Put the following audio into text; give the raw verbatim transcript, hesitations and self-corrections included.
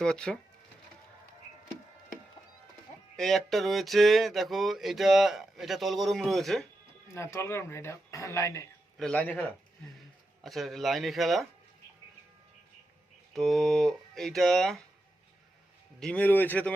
পাচ্ছ। এই একটা রয়েছে দেখো, এটা এটা তল গরম রয়েছে। না, তল গরম না, এটা লাইনে। এটা লাইনে খেলা। আচ্ছা, এটা লাইনে খেলা। তো এইটা ডিমে রয়েছে তোমার।